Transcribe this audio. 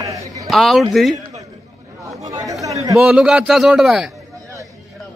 Out थी। बोलू का अच्छा शॉट भाई।